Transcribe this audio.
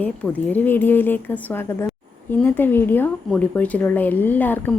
പുതിയൊരു വീഡിയോയിലേക്ക് സ്വാഗതം. ഇന്നത്തെ വീഡിയോ മുടികൊഴിച്ചിലുള്ള എല്ലാവർക്കും.